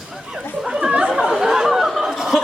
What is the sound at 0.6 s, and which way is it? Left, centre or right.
Chatter, centre.